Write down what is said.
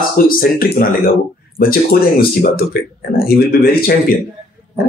को सेंट्रिक बना लेगा वो, बच्चे खो जाएंगे उसकी बातों पे, है ना। He will be very champion, है ना।